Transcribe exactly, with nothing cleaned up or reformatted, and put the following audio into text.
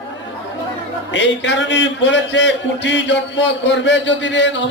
এই কারণেই বলেছে, কোটি জন্ম করবে যদি রে।